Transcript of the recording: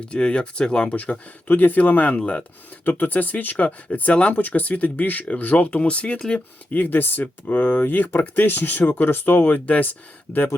як в цих лампочках. Тут є філамент LED. Тобто ця свічка, ця лампочка світить більш в жовтому світлі, їх практичніше використовують десь, де.